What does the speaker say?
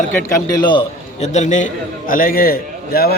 Market కమిటీలో ఇద్దరిని, అలాగే దేవా.